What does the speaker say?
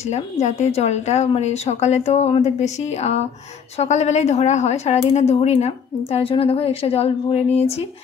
যাতে জলটা মানে সকালে তো আমাদের বেশি সকালবেলায় ধরা হয়, সারাদিন আর ধরি না, তার জন্য দেখো এক্সট্রা জল ভরে নিয়েছি।